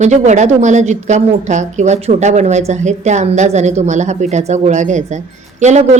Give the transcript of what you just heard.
म्हणजे वडा तुम्हाला जितका मोठा किंवा छोटा बनवायचा आहे त्या अंदाजाने तुम्हाला हा पिठाचा गोळा घ्यायचा आहे. याला गोल